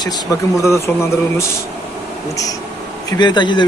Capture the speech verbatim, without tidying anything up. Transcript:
Bakın burada da sonlandırılmış uç. Fiberi takip.